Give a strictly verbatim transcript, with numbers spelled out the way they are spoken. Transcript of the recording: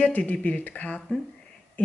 Die Bildkarten.